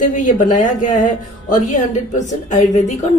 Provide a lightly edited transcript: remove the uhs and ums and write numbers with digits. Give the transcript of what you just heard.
हुए ये बनाया गया है और ये 100% आयुर्वेदिक और।